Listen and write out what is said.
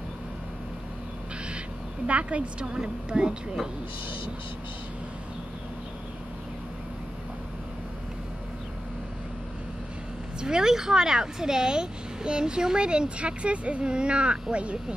The back legs don't want to budge very easily. It's really hot out today, and humid in Texas is not what you think.